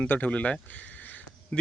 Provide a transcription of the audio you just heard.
ठेवलेला आहे.